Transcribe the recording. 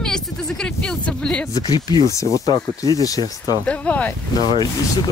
Месте ты закрепился, блин. Закрепился, вот так вот, видишь, я встал. Давай. Давай, иди сюда.